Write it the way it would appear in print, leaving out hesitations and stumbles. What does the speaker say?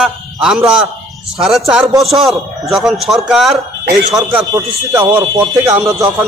আমরা 4.5 বছর যখন সরকার, এই সরকার প্রতিষ্ঠিত হওয়ার পর থেকে আমরা যখন